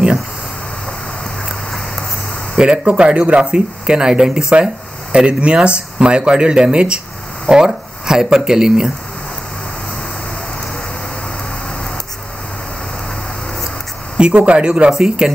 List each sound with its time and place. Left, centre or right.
2.5 s speech: centre
14.1 s speech: right